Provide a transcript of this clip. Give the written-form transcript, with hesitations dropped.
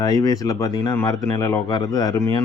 ஹைவேஸில் பார்த்தீங்கன்னா மரத்து நிழல்ல உட்கார்றது அருமையான.